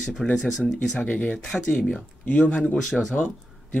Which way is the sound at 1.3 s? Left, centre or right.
Centre.